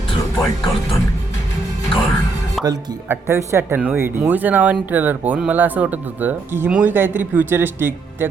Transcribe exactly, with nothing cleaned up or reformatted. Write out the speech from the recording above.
By Kartan Karn. कल्की अठ्ठावीसशे अठ्ठ्याण्णव eddy. मूवीचं नाव आणि trailer पाहून मला असं वाटत होतं की ही मूवी काहीतरी फ्युचरिस्टिक त्या.